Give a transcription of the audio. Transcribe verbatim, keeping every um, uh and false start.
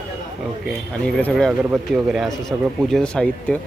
Okay, आणि इकडे सगळे अगरबत्ती वगैरे आहे, असं सगळं पूजेचं साहित्य.